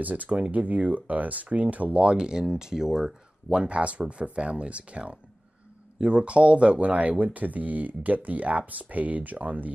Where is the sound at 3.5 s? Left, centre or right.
Right.